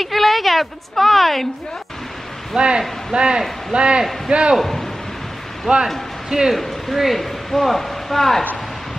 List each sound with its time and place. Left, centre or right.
0.0 s a woman's voice: centre
2.5 s a man's voice: right
4.6 s a man's voice: centre
5.7 s speech: centre
6.3 s speech: right
7.2 s speech: centre